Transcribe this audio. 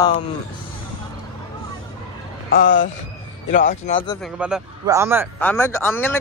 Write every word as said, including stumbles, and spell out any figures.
Um, uh, you know, actually, now that I think about it, but I'm a, I'm a, I'm gonna.